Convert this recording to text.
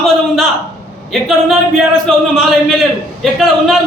ఆమోదం ఉందా? ఎక్కడున్నారు బీఆర్ఎస్లో ఉన్న మాల ఎమ్మెల్యేలు? ఎక్కడ ఉన్నారు?